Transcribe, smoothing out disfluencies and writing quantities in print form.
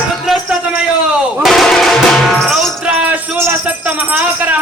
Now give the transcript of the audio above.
ರುದ್ರಸ್ತನಯೋ ರೌದ್ರ ಶೂಲ ಸತ್ತ ಮಹಾಕರ.